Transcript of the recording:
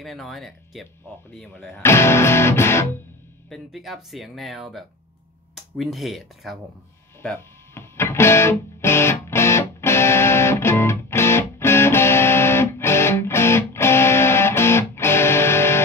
ๆน้อยๆเนี่ยเก็บออกดีหมดเลยฮะ เป็นปิกอัพเสียงแนวแบบ วินเทจครับผมแบบ